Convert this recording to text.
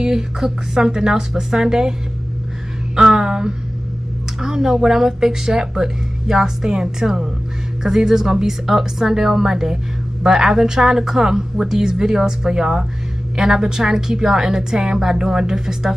Cook something else for Sunday. I don't know what I'm gonna fix yet, but y'all stay in tune, because either it's gonna be up Sunday or Monday. But I've been trying to come with these videos for y'all, and I've been trying to keep y'all entertained by doing different stuff.